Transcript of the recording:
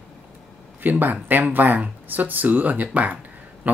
Phiên bản tem vàng xuất xứ ở Nhật Bản. Nó.